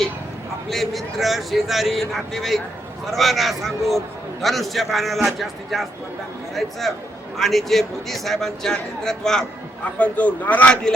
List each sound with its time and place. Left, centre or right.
0.7 s a man's voice: centre
10.0 s speech: centre